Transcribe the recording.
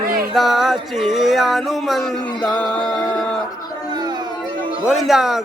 Sri Hanumantha Govinda.